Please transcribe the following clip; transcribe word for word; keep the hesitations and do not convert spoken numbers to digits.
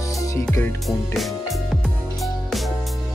Secret content.